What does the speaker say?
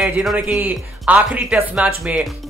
जिन्होंने की आखिरी टेस्ट मैच में।